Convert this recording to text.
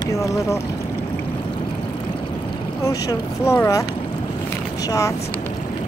Do a little ocean flora shots.